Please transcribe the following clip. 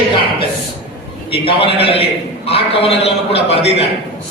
ಕಾಣ್ತದೆ ಈ ಕವನಗಳಲ್ಲಿ. ಆ ಕವನಗಳನ್ನು ಕೂಡ ಬರೆದಿದ್ದಾರೆ.